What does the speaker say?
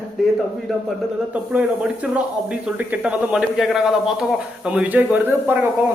டேய் தம்பி, நான் பண்ணதெல்லாம் தப்புல, என்ன மன்னிச்சிடுறா அப்படின்னு சொல்லிட்டு கிட்ட வந்து மன்னிப்பு கேட்கறாங்க. அதை பார்த்ததும் நம்ம விஜய்க்கு வருது பாருங்க கோவம்.